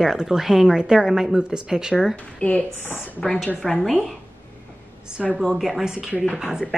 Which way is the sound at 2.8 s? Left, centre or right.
Left.